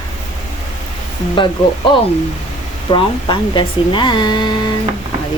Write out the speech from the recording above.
Bagoong from Pangasinan. O,